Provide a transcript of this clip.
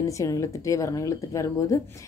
என்ன செய்யணும், இழுத்துட்டே வரணும். இழுத்துட்டு வரும்போது